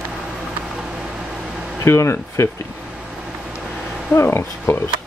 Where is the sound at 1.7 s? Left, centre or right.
Left.